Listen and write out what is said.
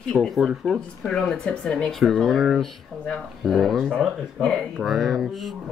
1244. You just put it on the tips and it makes the color. Two winners. Comes out. One. It's Brian.